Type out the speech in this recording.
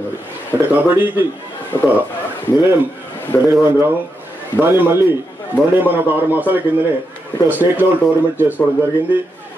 అంటే కబడ్డీకి ఒక నిలయం గన్నేరువరం గ్రామం. దాన్ని మళ్ళీ మొన్నే మనం ఒక 6 మాసాల కిందనే ఇక్కడ state level tournament చేసుకోవడం జరిగింది.